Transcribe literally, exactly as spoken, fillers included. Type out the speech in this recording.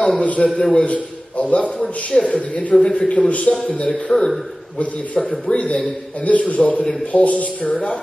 Was that there was a leftward shift of the interventricular septum that occurred with the obstructive breathing, and this resulted in pulsus paradoxus.